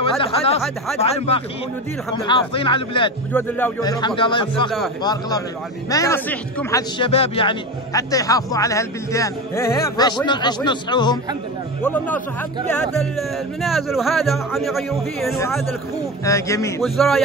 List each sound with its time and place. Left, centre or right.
0.0 s a man's voice: centre
13.6 s a man's voice: centre